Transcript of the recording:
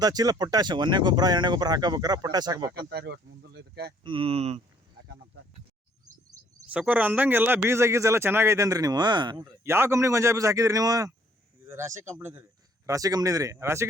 ಚೀಲ ಪೊಟ್ಯಾಶ್, ಒಂದನೇ ಗೊಬ್ಬರ ಎರಡನೇ ಗೊಬ್ಬರ ಹಾಕಬೇಕಾರ ಪೊಟ್ಯಾಶ್ ಹಾಕ್ಬೇಕು. ಹಾಕಂತಾರಿ ಒಟ್ಟು ಮುಂದಲ್ ಇದಕ್ಕೆ. ಹಾಕನಂತ. ಸಕೋರ ಅಂದಂಗೆ ಎಲ್ಲ ಬೀಜ ಗೀಜ ಎಲ್ಲ ಚೆನ್ನಾಗೈತೆ ಅಂದ್ರಿ ನೀವು. ಹ್ಞೂ ರೀ. ಯಾವ ಕಂಪ್ನಿ ಗೊಂಜಾ ಬೀಜ ಹಾಕಿದ್ರಿ ನೀವು? ಇದು ರಾಶಿ ಕಂಪ್ನಿ ರೀ. ರಾಶಿ ಕಂಪ್ನಿ ರೀ, ರಾಶಿ.